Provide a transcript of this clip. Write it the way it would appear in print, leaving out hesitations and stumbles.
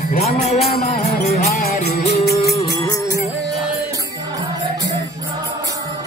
Rama Rama, Hare Hare.